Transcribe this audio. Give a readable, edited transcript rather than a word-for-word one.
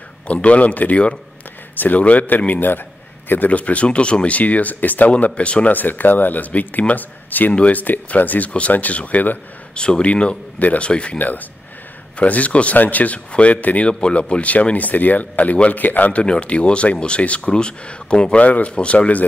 Con todo lo anterior, se logró determinar que entre los presuntos homicidios estaba una persona cercana a las víctimas, siendo este Francisco Sánchez Ojeda, sobrino de las hoy finadas. Francisco Sánchez fue detenido por la Policía Ministerial, al igual que Antonio Ortigosa y Moisés Cruz, como probables responsables de